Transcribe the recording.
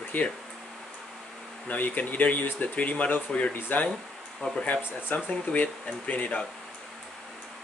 Here. Now you can either use the 3D model for your design or perhaps add something to it and print it out.